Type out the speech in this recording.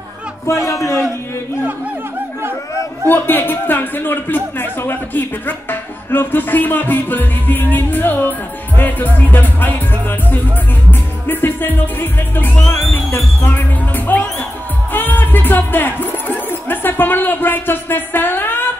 Fire blaze. Hope they give thanks, you know the place nice, so we have to keep it right. Love to see my people living in love. Hate to see them fighting until me see say no big like the farming, them farming the border. Oh, it's up there. Me say for my love righteousness, I love.